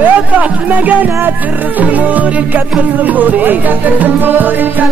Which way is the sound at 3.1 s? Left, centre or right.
Right.